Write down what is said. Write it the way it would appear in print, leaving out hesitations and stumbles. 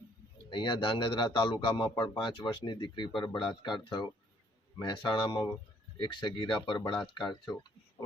અહીંયા ધાંગધ્રા તાલુકામાં પણ 5 વર્ષની દીકરી પર બળાત્કાર થયો. મહેસાણામાં એક સગીરા પર બળાત્કાર થયો.